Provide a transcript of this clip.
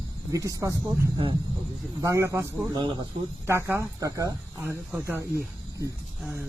British passport, হ্যাঁ। Bangla passport, Bangla passport, টাকা, টাকা, আর কটা ইয়ে।